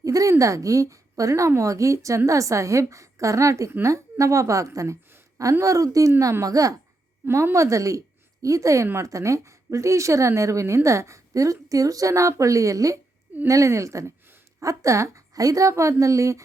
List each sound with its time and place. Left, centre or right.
0.0 s a woman's voice: right
7.3 s a woman's voice: right
7.5 s a woman's voice: right